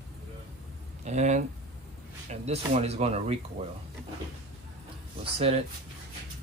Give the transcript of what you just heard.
And this one is going to recoil. We'll set it.